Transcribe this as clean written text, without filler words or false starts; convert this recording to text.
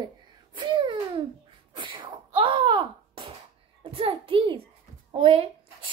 Oh, it's like these. Wait.